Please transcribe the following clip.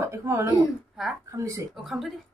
बेखौ माबानांगौ। हा? खामनोसै। औ, खामदो दे।